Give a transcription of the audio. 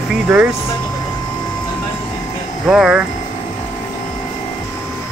Feeders, gar.